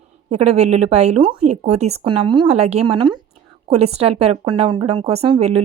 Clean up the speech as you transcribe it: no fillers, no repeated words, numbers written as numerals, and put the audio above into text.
ఇక్కడ వెల్లుల్లిపాయలు ఎక్కువ తీసుకున్నాము. అలాగే మనం కొలెస్ట్రాల్ పెరగకుండా ఉండడం కోసం వెల్లుల్లి.